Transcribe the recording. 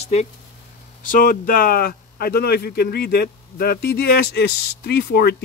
So I don't know if you can read it. The TDS is 340.